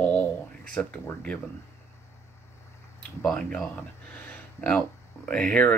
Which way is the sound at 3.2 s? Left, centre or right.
Centre.